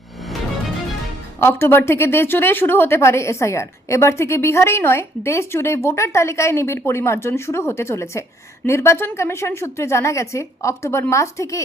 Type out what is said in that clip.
October থেকে দেশ জুড়ে শুরু হতে পারে এসআইআর। এবার থেকে বিহারেই নয়, দেশ জুড়ে ভোটার তালিকায় নিবিড় পরিমার্জন শুরু হতে চলেছে। নির্বাচন কমিশন সূত্রে জানা গেছে, অক্টোবর মাস থেকে।